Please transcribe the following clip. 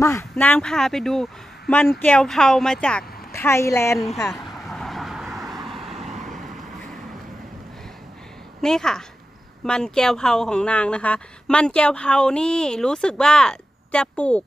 มานางพาไปดูมันแก้วเผามาจากไทยแลนด์ค่ะ นี่ค่ะ มันแก้วเผาของนางนะคะ มันแก้วเผานี่รู้สึกว่าจะปลูก